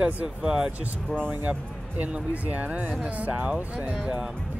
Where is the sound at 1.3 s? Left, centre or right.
Right.